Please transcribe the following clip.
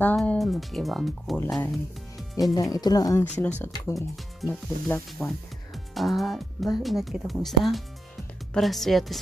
Style, mag-iba ang kulay. Yan lang. Ito lang ang sinusuot ko eh. Not the black one. Bakit nakita ko isa? Para sa yata.